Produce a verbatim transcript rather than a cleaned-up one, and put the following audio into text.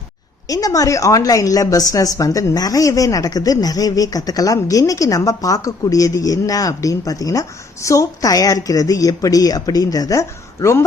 இந்த மாதிரி ஆன்லைனில் பிஸ்னஸ் வந்து நிறையவே நடக்குது, நிறையவே கற்றுக்கலாம். இன்னைக்கு நம்ம பார்க்கக்கூடியது என்ன அப்படின்னு பார்த்தீங்கன்னா, சோப் தயாரிக்கிறது எப்படி அப்படின்றத ரொம்ப.